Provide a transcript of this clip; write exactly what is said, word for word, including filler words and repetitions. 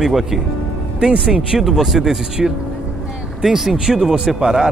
Comigo aqui. Tem sentido você desistir? Tem sentido você parar?